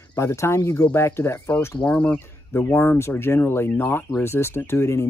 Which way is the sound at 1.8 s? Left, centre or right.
Centre.